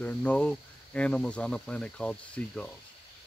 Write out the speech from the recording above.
There are no animals on the planet called seagulls.